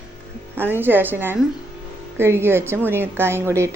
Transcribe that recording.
അതിന് ശേഷം ഞാൻ കഴുകി വെച്ച മുരിങ്ങക്കായും കൂടി.